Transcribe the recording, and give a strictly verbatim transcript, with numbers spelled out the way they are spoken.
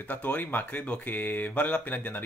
Spettatori, ma credo che vale la pena di analizzare.